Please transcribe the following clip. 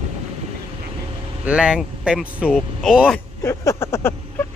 แรงเต็มสูบ โอ้ย